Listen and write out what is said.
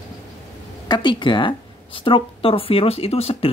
Ketiga, struktur virus itu sederhana.